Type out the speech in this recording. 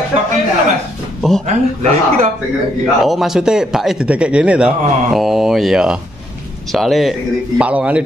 Mas. Oh. Lah iki to. Oh, maksudnya bake didekek gini to? Oh iya. Soalnya palongane.